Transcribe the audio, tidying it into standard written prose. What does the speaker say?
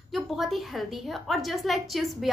जो बहुत ही हेल्दी है और just like chips भी।